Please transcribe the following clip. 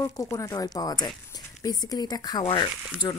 Coconut oil পাওয়া যায়। Basically এটা খাওয়ার জন্য।